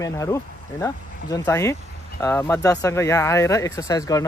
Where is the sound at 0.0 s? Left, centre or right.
Centre.